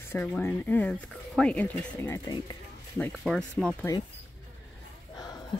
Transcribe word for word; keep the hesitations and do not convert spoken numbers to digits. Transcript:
One is quite interesting, I think, like for a small place.